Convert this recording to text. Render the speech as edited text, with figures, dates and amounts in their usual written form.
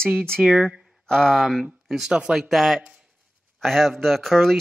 Seeds here and stuff like that. I have the curly